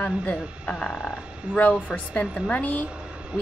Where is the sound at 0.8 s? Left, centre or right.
Centre.